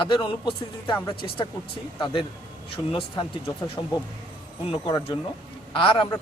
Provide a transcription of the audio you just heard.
তাদের অনুপস্থিতিতে আমরা চেষ্টা করছি তাদের শূন্যস্থানটি যথাসম্ভব পূর্ণ করার জন্য। আর আমরা